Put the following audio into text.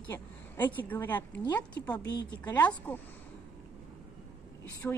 Эти говорят, нет, типа, берите коляску. Все.